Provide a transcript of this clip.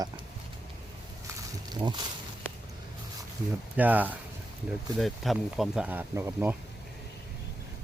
โอ้ นี่ครับหญ้าเดี๋ยวจะได้ทำความสะอาดเนาะครับเนาะ